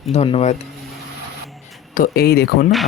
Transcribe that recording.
ধন্যবাদ। তো এই দেখুন।